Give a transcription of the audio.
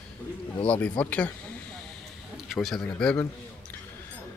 The lovely vodka. Troy's having a bourbon.